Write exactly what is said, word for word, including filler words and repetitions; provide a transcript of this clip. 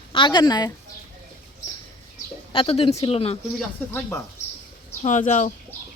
আগে না, এতদিন ছিল না। তুমি কি আজকে থাকবা? হ্যাঁ, যাও।